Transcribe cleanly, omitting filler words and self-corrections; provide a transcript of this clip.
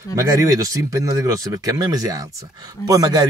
Magari vedo queste impennate grosse perché a me mi si alza. Poi magari.